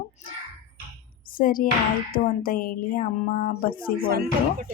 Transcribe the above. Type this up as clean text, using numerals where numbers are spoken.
ಸರಿ ಆಯಿತು ಅಂತ ಹೇಳಿ ಅಮ್ಮ ಬಸ್ಸಿಗೆ ಹೊರಟರು.